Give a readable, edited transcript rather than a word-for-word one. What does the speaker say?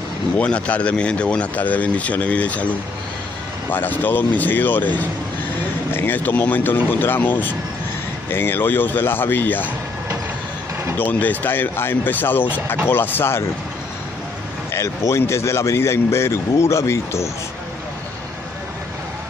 Buenas tardes, mi gente, buenas tardes, bendiciones, vida y salud para todos mis seguidores. En estos momentos nos encontramos en el Hoyo de la Javilla, donde ha empezado a colapsar el puente de la avenida Imbert Guravitos.